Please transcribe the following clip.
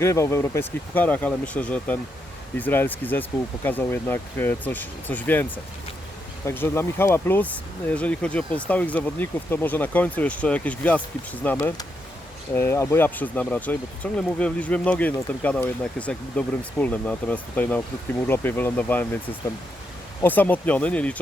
Grywał w europejskich pucharach, ale myślę, że ten izraelski zespół pokazał jednak coś więcej. Także dla Michała plus, jeżeli chodzi o pozostałych zawodników, to może na końcu jeszcze jakieś gwiazdki przyznamy, albo ja przyznam raczej, bo to ciągle mówię w liczbie mnogiej, no ten kanał jednak jest jakby dobrym wspólnym, natomiast tutaj na krótkim urlopie wylądowałem, więc jestem osamotniony, nie licząc.